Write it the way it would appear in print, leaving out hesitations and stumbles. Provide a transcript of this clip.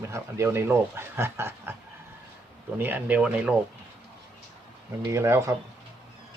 นะครับ อันเดียวในโลก ตัวนี้อันเดียวในโลก มันมีแล้วครับ